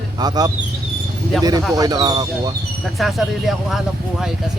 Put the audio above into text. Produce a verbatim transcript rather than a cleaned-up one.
Akap, hindi, Hindi ako rin po kayo nakakatanggap nakakakuha. Nagsasarili akong hanap buhay kasi.